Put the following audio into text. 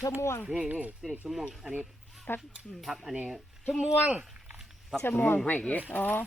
ชะม่วง นี่นี่ชั่วโมงอันนี้ ผัก ผักอันนี้ ชะม่วง ผัก ชะม่วง ให้กี่ อ๋อ